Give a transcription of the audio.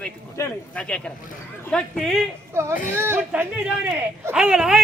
கேளு. நான் கேட்கிறேன். சக்தி, உன் தங்கை தானே அவள்.